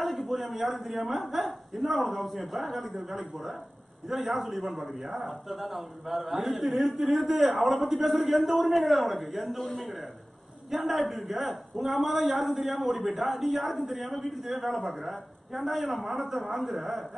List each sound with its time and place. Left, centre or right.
0.0 s a man's voice: centre